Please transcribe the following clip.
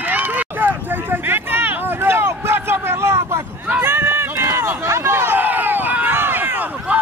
Back up! Yo, back up at linebacker. Get in there!